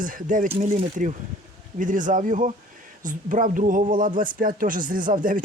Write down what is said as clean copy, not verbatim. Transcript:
9 мм відрізав його, брав другого вола 25, теж зрізав 9.